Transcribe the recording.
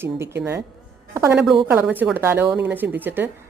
ചിന്തിക്കുന്നത്. അപ്പം അങ്ങനെ ബ്ലൂ കളർ വെച്ച് കൊടുത്താലോ എന്നിങ്ങനെ ചിന്തിച്ചിട്ട്.